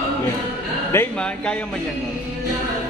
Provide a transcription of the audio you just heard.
Yeah. Dai man, kaya man yan, no?